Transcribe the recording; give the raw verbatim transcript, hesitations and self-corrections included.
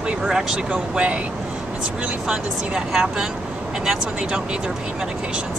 Or actually go away. It's really fun to see that happen, and that's when they don't need their pain medications.